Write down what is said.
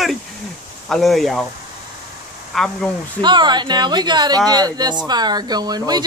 I love y'all. I'm gonna see. All right, now we gotta get this fire going. We